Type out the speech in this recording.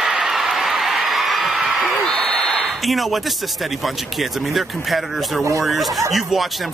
You know what? This is a steady bunch of kids. I mean, they're competitors, they're warriors. You've watched them.